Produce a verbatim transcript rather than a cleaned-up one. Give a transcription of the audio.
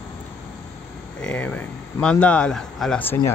Eh, manda a la, a la señal.